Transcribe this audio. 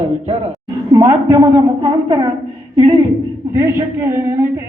ವಿಚಾರ. ಮಾಧ್ಯಮದ ಮುಖಾಂತರ ಇಡೀ ದೇಶಕ್ಕೆ ಏನೈತೆ.